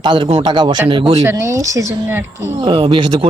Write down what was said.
তাদের কোনো টাকা পয়সা নেই, গরিব। নেই, সেজন্য আর কি। বিয়ে সাথে।